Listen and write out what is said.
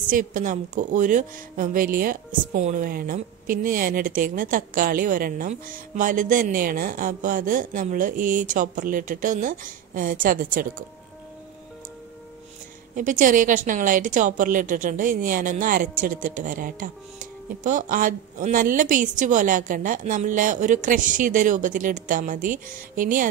ഇപ്പം നമുക്ക് ഒരു വലിയ സ്പൂൺ വേണം. പിന്നെ ഞാൻ എടുത്തേക്കുന്നത് തക്കാളി ഒരെണ്ണം, വലുത് തന്നെയാണ്. അപ്പോൾ അത് നമ്മൾ ഈ ചോപ്പറിലിട്ടിട്ട് ഒന്ന് ചതച്ചെടുക്കും. ഇപ്പോൾ ചെറിയ കഷ്ണങ്ങളായിട്ട് ചോപ്പറിലിട്ടിട്ടുണ്ട്. ഇനി ഞാനൊന്ന് അരച്ചെടുത്തിട്ട് വരാം കേട്ടോ. ഇപ്പോൾ നല്ല പേസ്റ്റ് പോലെ ആക്കണ്ട, നമ്മൾ ഒരു ക്രഷ് ചെയ്ത രൂപത്തിലെടുത്താൽ മതി. ഇനി.